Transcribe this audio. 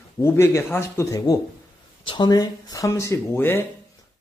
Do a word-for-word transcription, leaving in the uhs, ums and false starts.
오백에 사십도 되고 천에 삼십오에.